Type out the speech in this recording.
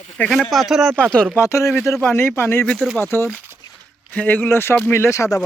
এখানে পাথর আর পাথর, পাথরের ভিতরে পানি, পানির ভিতরে পাথর, এগুলো সব মিলে সাদা।